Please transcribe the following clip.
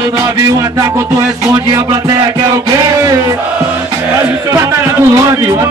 Do 9, um ataque, outro responde, a plateia quer o quê? Batalha do 9.